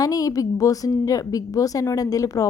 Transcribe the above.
ഞാൻ ഈ big boss എന്നോട് എന്തെങ്കിലും.